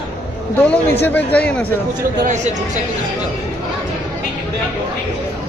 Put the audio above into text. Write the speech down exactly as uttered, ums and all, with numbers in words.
दो लोग नीचे बैठ जाइए ना सर। कुछ लोग थोड़ा ऐसे झुक सकते तो झुक जाओ।